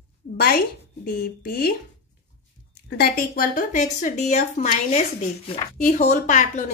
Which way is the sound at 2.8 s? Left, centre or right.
Left.